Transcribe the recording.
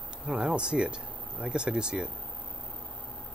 I don't see it. I guess I do see it.